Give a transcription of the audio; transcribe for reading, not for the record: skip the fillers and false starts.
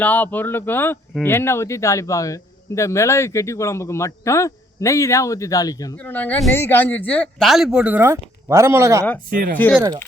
எல்லா பொருளுக்கும் எண்ணெய் ஊற்றி தாளிப்பாங்க. இந்த மிளகு கெட்டி குழம்புக்கு மட்டும் நெய் தான் ஊற்றி தாளிக்கணும். நாங்கள் நெய் காஞ்சிடுச்சு, தாளி போட்டுக்கிறோம். வரமிளகா, சீரகம். சீரகம்.